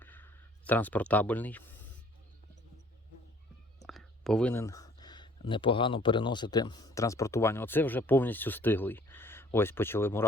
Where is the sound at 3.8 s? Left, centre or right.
Centre.